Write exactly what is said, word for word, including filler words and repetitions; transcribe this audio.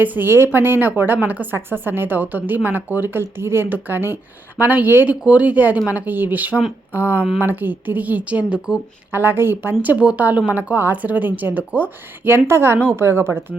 ఏ పనైనా కూడా మనకు సక్సెస్ అనేది అవుతుంది. మన కోరికలు తీరేందుకు కానీ, మనం ఏది కోరితే అది మనకు ఈ విశ్వం మనకి తిరిగి ఇచ్చేందుకు, అలాగే ఈ పంచభూతాలు మనకు ఆశీర్వదించేందుకు ఎంతగానో ఉపయోగపడుతుంది.